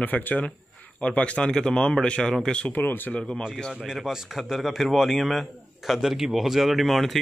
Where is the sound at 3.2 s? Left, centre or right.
Centre.